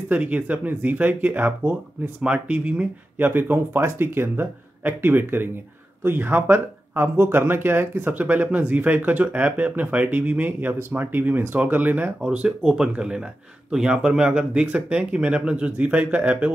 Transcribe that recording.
इस तरीके से अपने ZEE5 के ऐप को अपने स्मार्ट टीवी में या फिर कहूँ फायर स्टिक के अंदर एक्टिवेट करेंगे। तो यहाँ पर आपको करना क्या है कि सबसे पहले अपना ZEE5 का जो ऐप है अपने फायर टीवी में या फिर स्मार्ट टीवी में इंस्टॉल कर लेना है और उसे ओपन कर लेना है। तो यहाँ पर मैं अगर देख सकते हैं कि मैंने अपना जो ZEE5 का ऐप है।